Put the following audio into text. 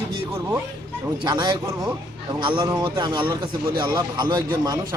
বিয়ে করব এবং জানাই করব এবং আল্লাহর রহমতে আমি আল্লাহর কাছে বলি, আল্লাহ ভালো একজন মানুষ।